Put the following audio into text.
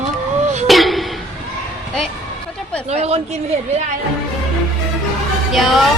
เอ๊ะเขาจะเปิด เราเป็นคนกินเผ็ดไม่ได้นะ เดี๋ยว